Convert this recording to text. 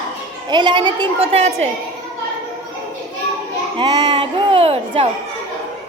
এই লাইনে 3 কোথায় আছে? হ্যাঁ, গুড, যাও।